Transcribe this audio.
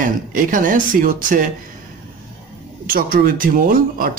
N। এখানে সি হচ্ছে চক্রবৃদ্ধি মূল, অর্থাৎ।